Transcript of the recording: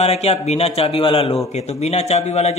हमारा क्या बिना चाबी वाला लॉक है। तो बिना चाबी वाला।